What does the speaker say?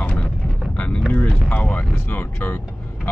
Coming. And Inoue's power is no joke.